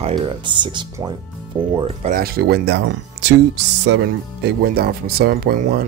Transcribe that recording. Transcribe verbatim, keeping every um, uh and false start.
Higher at six point four, but actually went down to seven. It went down from seven point one.